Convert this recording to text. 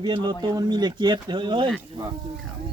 เบียนรถตัวมันมีเลข 7 เฮ้ยเอ้ย กินข้าว